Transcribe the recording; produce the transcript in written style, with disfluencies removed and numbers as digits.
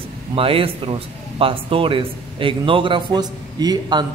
Maestros, pastores, etnógrafos y